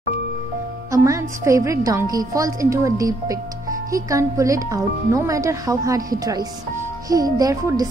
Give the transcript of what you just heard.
A man's favorite donkey falls into a deep pit. He can't pull it out no matter how hard he tries. He therefore